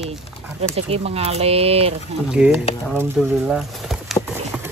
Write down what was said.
Rezeki mengalir. Nggih, alhamdulillah.